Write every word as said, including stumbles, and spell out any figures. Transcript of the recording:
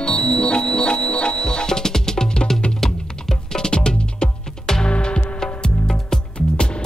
(no speech)